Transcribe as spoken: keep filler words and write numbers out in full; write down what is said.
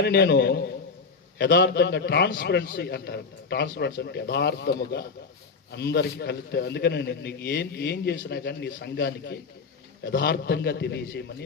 నేను యథార్థంగా, ట్రాన్స్పరెన్సీ అంటారు. ట్రాన్స్పరెన్సీ అంటే యథార్థముగా అందరికీ కలిస్తే. అందుకని నేను నీకు ఏం ఏం చేసినా కానీ నీ సంఘానికి యథార్థంగా తెలియజేయమని.